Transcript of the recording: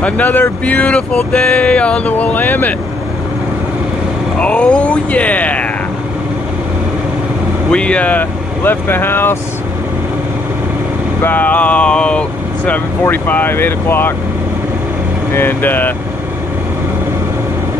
Another beautiful day on the Willamette. Oh yeah. We left the house about 7:45, 8 o'clock, and